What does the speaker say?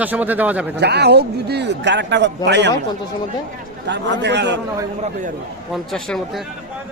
50-এর মধ্যে দেওয়া যাবে তো? যা হোক, যদি গাড়াটা পাই আমরা। 50-এর মধ্যে। তারপর দেখা যাবে। 50-এর মধ্যে।